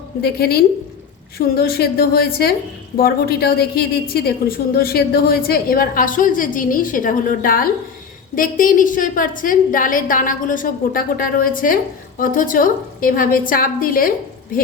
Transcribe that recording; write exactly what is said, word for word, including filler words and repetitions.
দেখে নিন, সুন্দর সেদ্ধ হয়েছে। বরবটিটাও দেখিয়ে দিচ্ছি, দেখুন সুন্দর সেদ্ধ হয়েছে। এবার আসল যে জিনিস সেটা হলো ডাল। দেখতেই নিশ্চয়ই পারছেন ডালের দানাগুলো সব গোটা গোটা রয়েছে, অথচ এভাবে চাপ দিলে।